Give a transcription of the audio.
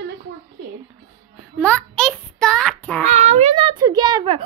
If we're kids. Ma, it started. Oh, we're not together.